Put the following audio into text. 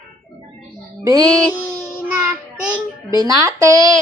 B. Binating. Binati.